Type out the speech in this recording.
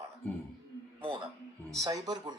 3. Cyber.